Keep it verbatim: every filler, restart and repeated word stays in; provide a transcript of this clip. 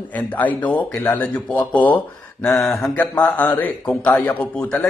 And I know, kilala niyo po ako na hanggat maaari, kung kaya ko po talaga,